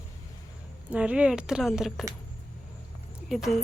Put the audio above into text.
நிறைய இடத்துல வந்திருக்கு இது.